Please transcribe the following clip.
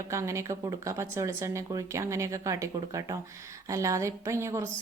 അങ്ങനെയൊക്കെ കൊടുക്കുക, പച്ച വെളിച്ചെണ്ണ കുഴിക്കുക, അങ്ങനെയൊക്കെ കാട്ടി കൊടുക്കുക കേട്ടോ. അല്ലാതെ ഇപ്പം ഇങ്ങനെ കുറച്ച്.